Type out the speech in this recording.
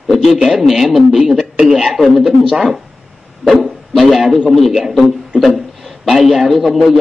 Rồi chưa kể mẹ mình bị người ta gạt rồi mình tính làm sao? Đúng, bà già tôi không bao giờ gạt tôi tin. Bà già tôi không bao giờ.